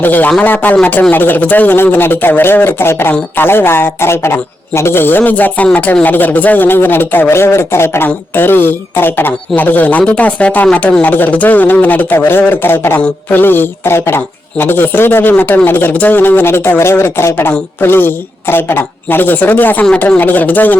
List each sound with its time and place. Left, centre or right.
0.0 s speech: left